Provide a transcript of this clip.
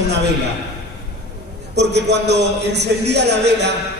Una vela. Porque cuando encendía la vela,